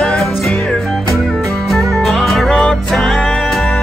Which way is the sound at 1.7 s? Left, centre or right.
Centre.